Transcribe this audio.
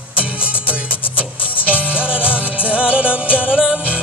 Da-da-dum, da-da-dum, da-da-dum.